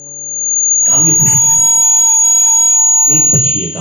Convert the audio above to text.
કાવ્ય પુસ્તક એક પછી એક.